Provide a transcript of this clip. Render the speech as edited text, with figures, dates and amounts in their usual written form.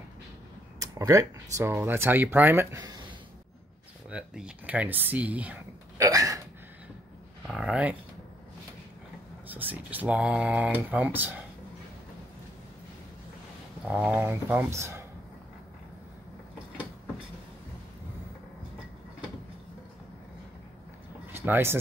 Okay, so that's how you prime it, so that you can kind of see. All right. So see, just long pumps, long pumps. Nice and